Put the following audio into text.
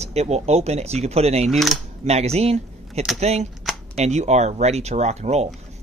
It will open, so you can put in a new magazine, hit the thing, and you are ready to rock and roll.